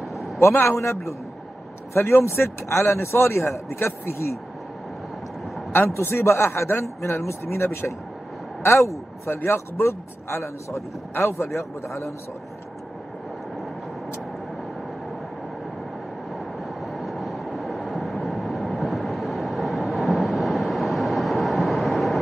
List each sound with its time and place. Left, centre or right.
0.1 s a sound: centre
0.6 s a man's voice: left
2.0 s a man's voice: left
5.9 s a man's voice: left
16.3 s vehicle: centre